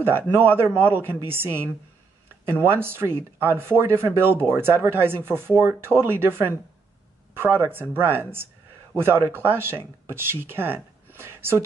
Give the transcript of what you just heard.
That. No other model can be seen in one street on four different billboards advertising for four totally different products and brands without it clashing, but she can. So.